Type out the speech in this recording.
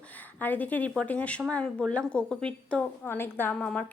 আর এদিকে রিপোর্টিংয়ের সময় আমি বললাম কোকোপিট তো অনেক দাম, আমার।